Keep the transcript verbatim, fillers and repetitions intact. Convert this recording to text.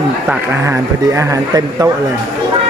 ตักอาหารพอดีอาหารเต็มโต๊ะเลย